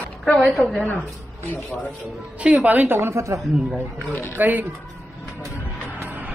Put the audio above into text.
ꯀꯔꯥꯏꯋꯥꯏ ꯇꯧꯁꯦ ꯍꯥꯏꯅꯣ? ꯁꯤ ꯃꯄꯥꯗ ꯑꯣꯏꯅ ꯇꯧꯕꯅ ꯐꯠꯇ꯭ꯔꯣ? ꯌꯥꯏ꯫ ꯀꯔꯤ?